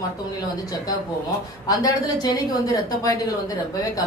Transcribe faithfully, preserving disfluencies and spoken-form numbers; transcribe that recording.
மருத்துவமனையில வந்து செக்அப் போவோம். அந்த இடத்துல செனிக்கு வந்து ரத்த பாயிண்ட்டுகள் வந்து ரொம்பவே.